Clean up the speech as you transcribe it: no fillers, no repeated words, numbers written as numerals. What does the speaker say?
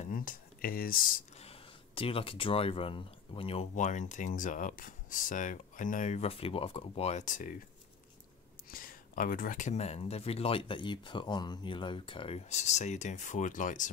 Is do like a dry run when you're wiring things up. So I know roughly what I've got to wire to. I would recommend every light that you put on your loco, so say you're doing forward lights.